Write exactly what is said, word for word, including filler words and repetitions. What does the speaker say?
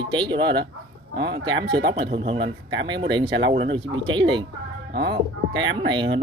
Cháy chỗ đó rồi đó. Đó, cái ấm siêu tốc này thường thường là cả mấy máy điện xài lâu là nó bị cháy liền. Đó, cái ấm này.